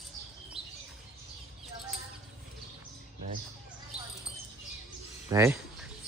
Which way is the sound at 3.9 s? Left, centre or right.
Centre.